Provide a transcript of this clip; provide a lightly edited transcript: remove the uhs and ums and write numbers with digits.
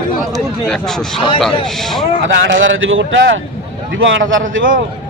127। আচ্ছা, 8,000 দিব গোটা দিব, 8,000 দিব।